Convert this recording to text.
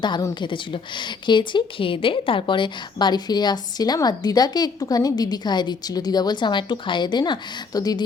দারুণ খেতে ছিল। খেয়েছি, খেয়ে দিয়ে তারপরে বাড়ি ফিরে আসছিলাম। আর দিদাকে একটুখানি দিদি খাইয়ে দিচ্ছিলো। দিদা বলছে আমার একটু খাইয়ে দে না, তো দিদি।